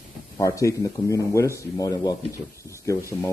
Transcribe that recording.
Partake in the communion with us, you're more than welcome to. Just give us a moment.